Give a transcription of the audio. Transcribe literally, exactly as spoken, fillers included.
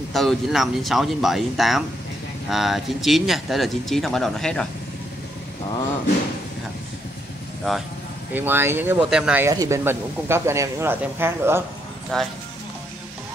tư, chín lăm, chín sáu, chín bảy, chín tám, à, chín chín nha, tới là chín chín là bắt đầu nó hết rồi. Đó. Rồi thì ngoài những cái bộ tem này thì bên mình cũng cung cấp cho anh em những loại tem khác nữa. Đây.